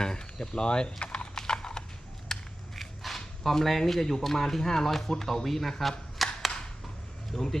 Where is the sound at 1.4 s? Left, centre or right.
Centre.